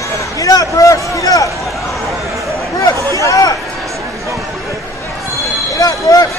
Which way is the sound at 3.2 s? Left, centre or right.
Left.